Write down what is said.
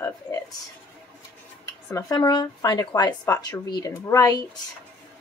Of it. Some ephemera, find a quiet spot to read and write.